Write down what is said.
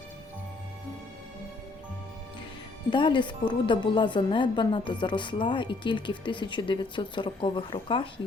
Далі споруда була занедбана та заросла, і тільки в 1940-х роках.